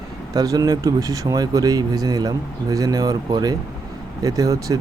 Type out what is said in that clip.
তার জন্য একটু বেশি সময় করেই ভেজে নিলাম। ভেজে নেওয়ার পরে এতে হচ্ছে।